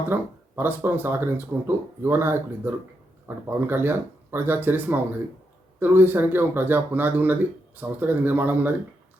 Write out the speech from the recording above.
మాత్రం పరస్పరం సహకరించుకుంటూ యువ నాయకులు ఇద్దరు, అటు పవన్ కళ్యాణ్ ప్రజా చరిస్మా ఉన్నది, తెలుగుదేశానికి ఏమో ప్రజా పునాది ఉన్నది, సంస్థాగత నిర్మాణం ఉన్నది.